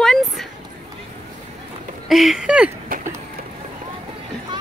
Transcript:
Ones?